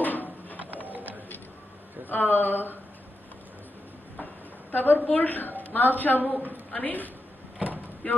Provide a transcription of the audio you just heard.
Tower bolt మార్చాము అని.